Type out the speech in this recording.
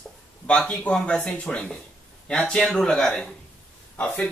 बाकी को हम वैसे ही छोड़ेंगे। यहाँ चेन रूल लगा रहे हैं। और फिर।